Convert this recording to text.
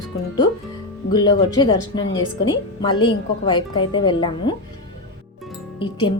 చూసుకుంటూ గుళ్ళోకి వచ్చి దర్శనం చేసుకుని మళ్ళీ ఇంకొక వైపుకి అయితే వెళ్ళాము. ఈ